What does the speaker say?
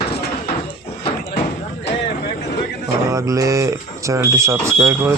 ভালো লাগলে চ্যানেলটি সাবস্ক্রাইব করে।